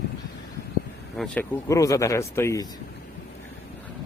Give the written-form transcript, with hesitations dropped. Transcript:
Вон ще кукуруза даже стоїть.